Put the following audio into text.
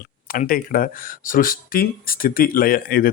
అంటే ఇక్కడ సృష్టి, స్థితి, లయ ఏదైతే.